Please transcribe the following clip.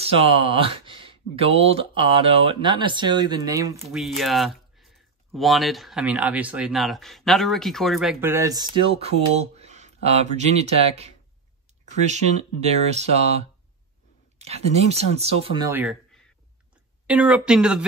Saw gold auto. Not necessarily the name we wanted. I mean, obviously not a rookie quarterback, but it's still cool. Virginia Tech, Christian Darrisaw. God, the name sounds so familiar. Interrupting the